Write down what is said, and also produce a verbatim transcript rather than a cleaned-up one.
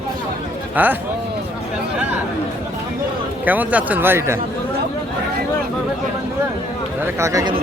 হ্যাঁ, কেমন চাচ্ছেন ভাই এটা? আরে কাকা কিন্তু।